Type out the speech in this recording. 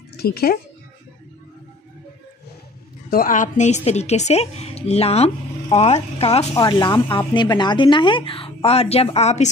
ठीक है। तो आपने इस तरीके से लाम और काफ और लाम आपने बना देना है। और जब आप इस